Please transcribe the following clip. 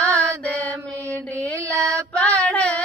दे middle पढ़े।